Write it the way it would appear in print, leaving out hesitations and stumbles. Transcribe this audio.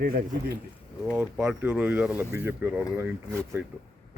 ಅವ್ರ ಪಾರ್ಟಿಯವರು ಇದಾರಲ್ಲ, ಬಿಜೆಪಿಯವರು, ಅವ್ರ ಇಂಟರ್ನಲ್ ಫೈಟು.